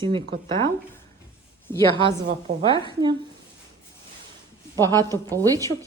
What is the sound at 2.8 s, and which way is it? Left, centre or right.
Speech, centre.